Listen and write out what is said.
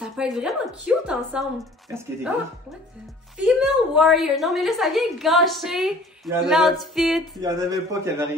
Ça peut être vraiment cute ensemble. Est-ce qu'il est écrit? Oh, what the... Female Warrior. Non, mais là, ça vient gâcher l'outfit. Il n'y en avait pas qui avait rien.